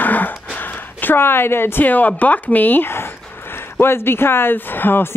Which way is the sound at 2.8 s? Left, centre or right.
Left.